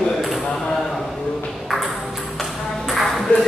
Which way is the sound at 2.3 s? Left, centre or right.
Centre.